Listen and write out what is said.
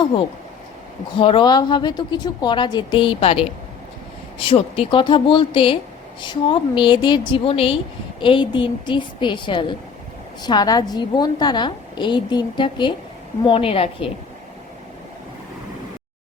হোক, ঘরোয়াভাবে তো কিছু করা যেতেই পারে। সত্যি কথা বলতে সব মেয়েদের জীবনেই এই দিনটি স্পেশাল। সারা জীবন তারা এই দিনটাকে মনে রাখে।